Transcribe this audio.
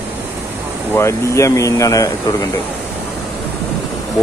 വലിയ മീനാണ് ഇട്ട് കൊടുക്കേണ്ടത്.